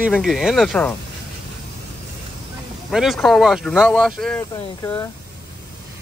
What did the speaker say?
Even get in the trunk. Man, this car wash do not wash everything, cuz.